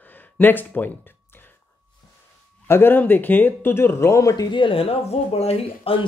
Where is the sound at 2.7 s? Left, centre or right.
Left.